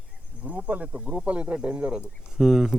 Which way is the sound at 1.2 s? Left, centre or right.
Right.